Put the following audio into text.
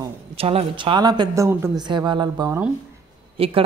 చాలా చాలా పెద్దగా ఉంటుంది సేవాలాల్ భవనం. ఇక్కడ.